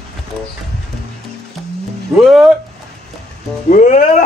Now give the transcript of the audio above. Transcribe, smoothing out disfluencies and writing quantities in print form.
What?